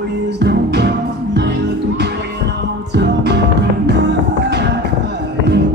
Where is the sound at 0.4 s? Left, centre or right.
Right.